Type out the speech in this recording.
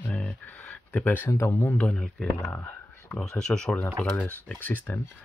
Te presenta un mundo en el que los hechos sobrenaturales existen.